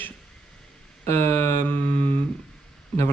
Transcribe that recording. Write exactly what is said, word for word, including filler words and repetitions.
Um, na